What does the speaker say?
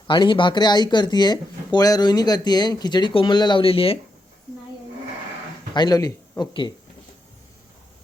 आणि ही भाकरी आई करतीये, पोळ्या रोहिणी करतीये, खिचडी कोमलला लावलेली आहे. आई लावली, ओके.